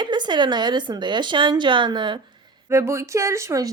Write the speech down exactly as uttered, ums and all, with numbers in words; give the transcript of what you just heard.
Serenay arasında yaşanacağını ve bu iki yarışmacı.